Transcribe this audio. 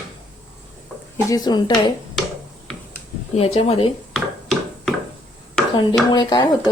ही जी सुंठ आहे याच्यामध्ये थंडीमुळे काय होतं?